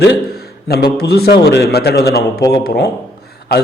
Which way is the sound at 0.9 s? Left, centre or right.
Left.